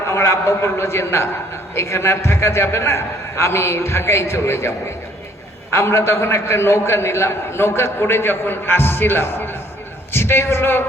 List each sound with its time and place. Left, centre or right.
0.1 s a man's voice: left
5.7 s a man's voice: left